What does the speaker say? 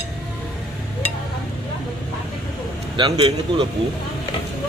Lah nggih niku lho, Bu.